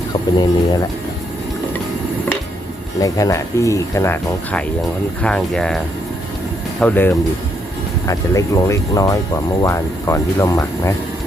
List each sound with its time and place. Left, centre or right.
0.1 s speech: centre
3.0 s speech: centre